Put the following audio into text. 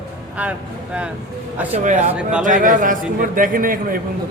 আর আচ্ছা ভাই, আপনারা যারা রাজকুমার দেখেন এখন এই পর্যন্ত।